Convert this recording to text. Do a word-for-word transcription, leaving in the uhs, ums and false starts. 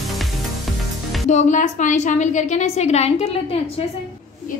दो गिलास पानी शामिल करके ना इसे ग्राइंड कर लेते हैं अच्छे से। ये।